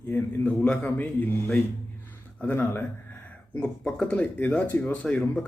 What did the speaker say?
ஏன் இந்த உலகமே இல்லை. அதனால் உங்கள் பக்கத்தில் ஏதாச்சும் விவசாயி ரொம்ப